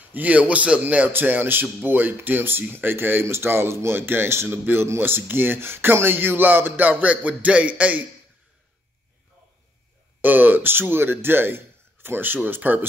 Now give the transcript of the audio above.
Yeah, what's up, Naptown? It's your boy Dempsey, aka Mr. All Is One Gangster in the building once again. Coming to you live and direct with day 8. Shoe of the day for insurance purpose.